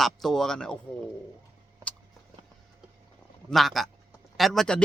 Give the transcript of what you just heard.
ลับตัวกันนะโอ้โห หนักอะแอดว่าจะ